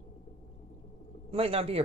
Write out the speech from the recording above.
Might not be a